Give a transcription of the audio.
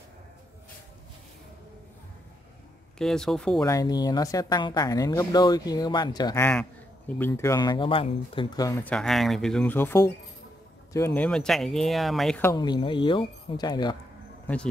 Cái số phụ này thì nó sẽ tăng tải lên gấp đôi khi các bạn chở hàng. Thì bình thường là các bạn thường thường là chở hàng thì phải dùng số phụ, chứ nếu mà chạy cái máy không thì nó yếu, không chạy được. Nó chỉ